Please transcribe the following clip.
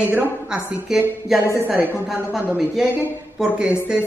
Negro, así que ya les estaré contando cuando me llegue, porque este